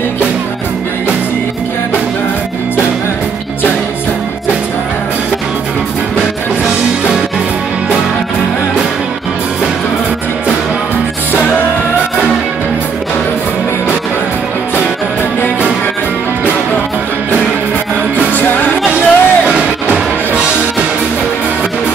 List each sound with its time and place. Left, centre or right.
18.3 s music: left
18.9 s music: right